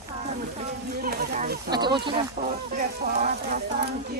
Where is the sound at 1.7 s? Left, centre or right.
Centre.